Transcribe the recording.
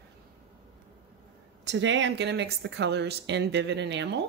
Today I'm going to mix the colors InVivid Enamel